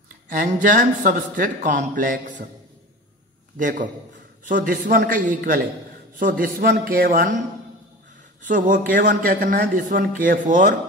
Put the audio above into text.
Enzyme substrate complex. देखो, so this one का equal है, so this one K1, so वो K1 क्या करना है, this one K4।